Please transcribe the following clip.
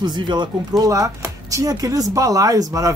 Inclusive ela comprou lá. Tinha aqueles balaios maravilhosos.